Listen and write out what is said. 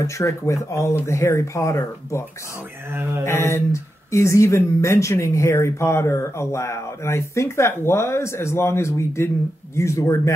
Trick with all of the Harry Potter books. Oh, yeah. And is even mentioning Harry Potter aloud. And I think that was, as long as we didn't use the word